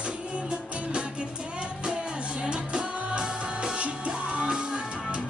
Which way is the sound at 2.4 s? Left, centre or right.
Right.